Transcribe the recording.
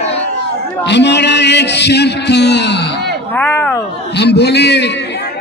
हमारा एक शर्त था, हम बोले।